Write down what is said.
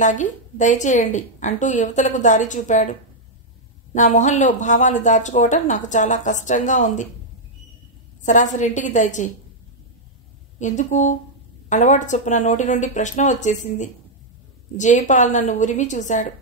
లాగి దయచేయండి అంటూ యువతలకు దారి చూపాడు. నా మొహంలో భావాలు దాచుకోవటం నాకు చాలా కష్టంగా ఉంది. సరాసరి ఇంటికి దయచేయి. ఎందుకు? అలవాటు చొప్పున నోటి నుండి ప్రశ్న వచ్చేసింది. జైపాల్ నన్ను ఉరిమి చూశాడు.